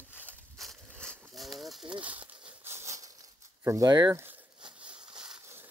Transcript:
From there.